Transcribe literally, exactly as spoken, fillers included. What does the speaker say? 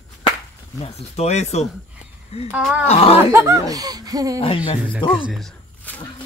Me asustó eso. Ah. Ay, ay, ay. Ay, me asustó. ¿Qué es eso?